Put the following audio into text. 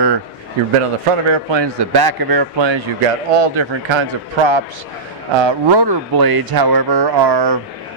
You've been on the front of airplanes, the back of airplanes, you've got all different kinds of props. Rotor blades, however, are